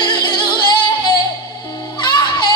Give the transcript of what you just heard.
Little.